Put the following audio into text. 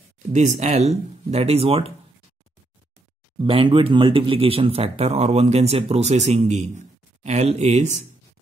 This L, that is what? Bandwidth multiplication factor, or one can say processing gain. L is